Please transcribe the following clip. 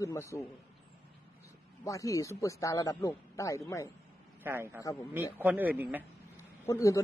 ขึ้นมาสู่ ว่าที่ซูเปอร์สตาร์ระดับโลกได้หรือไม่ ใช่ครับ ครับผม มีคนอื่นอีกไหม คนอื่นตัว